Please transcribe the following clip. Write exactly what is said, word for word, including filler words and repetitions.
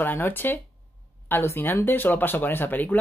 La noche. Alucinante, solo paso con esa película.